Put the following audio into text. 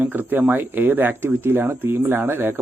കൃത്യമായി ഏത് ആക്ടിവിറ്റിയിലാണ്, തീമിലാണ്.